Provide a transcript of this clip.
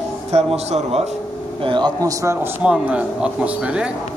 Termoslar var. Atmosfer Osmanlı atmosferi.